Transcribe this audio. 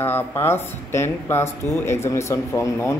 Pass 10+2 examination from non.